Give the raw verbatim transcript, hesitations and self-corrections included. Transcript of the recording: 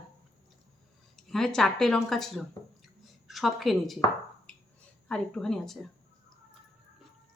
এখানে চারটে লঙ্কা ছিল, সব খেয়ে নিয়েছি, আর একটুখানি আছে।